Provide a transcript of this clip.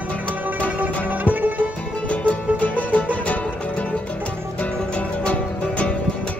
(no speech)